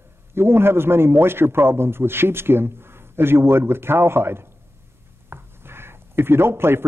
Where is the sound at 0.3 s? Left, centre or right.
Right.